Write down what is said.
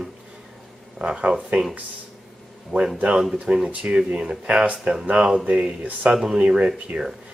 How things went down between the two of you in the past, and now they suddenly reappear.